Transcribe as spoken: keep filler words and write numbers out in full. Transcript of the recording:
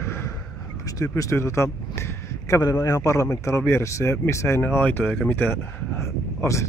Pystyy, pystyy tota, kävelemään ihan parlamenttitalon vieressä ja missä ei näe aitoja eikä mitään.